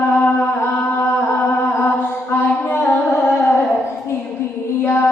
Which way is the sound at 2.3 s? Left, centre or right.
Left.